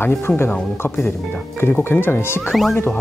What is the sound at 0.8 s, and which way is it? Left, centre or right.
Speech, left.